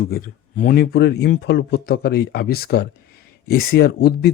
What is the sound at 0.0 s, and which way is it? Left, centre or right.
Speech, left.